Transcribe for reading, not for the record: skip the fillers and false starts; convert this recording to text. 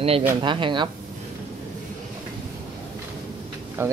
Anh em mình tháo hang ốc. Còn.